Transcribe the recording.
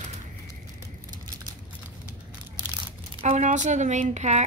Oh, and also the main pack.